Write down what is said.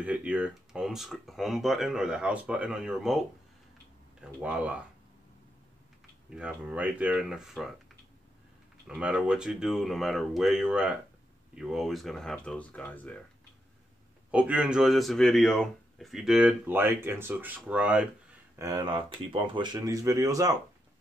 Hit your home button or the house button on your remote, and voila. You have them right there in the front. No matter what you do, no matter where you're at, you're always going to have those guys there. Hope you enjoyed this video. If you did, like and subscribe, and I'll keep on pushing these videos out.